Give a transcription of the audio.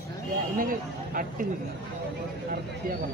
ᱤᱱᱟᱹᱜᱮ 8ᱴᱤ ᱦᱩᱭ ᱠᱟᱱᱟ᱾ ᱟᱨ ᱯᱮᱭᱟ ᱠᱚ᱾